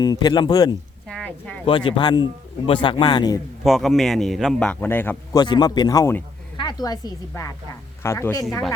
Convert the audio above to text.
เพชรลำเพิ่น ใช่ใช่ กว่าสิผ่านอุปสรรคมานี่พ่อกับแม่นี่ลำบากปานใดครับกว่าสิมาเป็นเฮานี่ ค่าตัว 40 บาทค่ะ ค่าตัว ทั้งเต้น 40 บาท